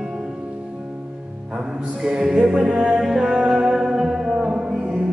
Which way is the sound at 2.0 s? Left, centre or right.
Centre.